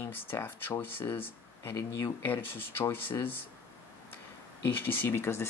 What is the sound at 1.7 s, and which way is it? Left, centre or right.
Speech, left.